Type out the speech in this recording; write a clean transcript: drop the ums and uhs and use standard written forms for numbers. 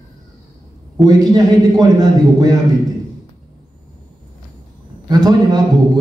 Gũgĩkinya hĩndĩ kwarĩ na thigũkũ ya mĩtĩ. Gatonye wa Mbũgua.